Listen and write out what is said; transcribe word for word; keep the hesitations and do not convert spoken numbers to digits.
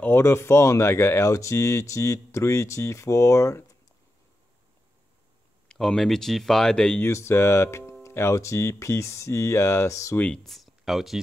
Older phone like a L G G three, G four, or maybe G five, they use the L G P C uh, Suite, L G.